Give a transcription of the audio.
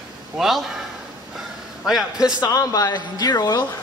Well, I got pissed on by gear oil.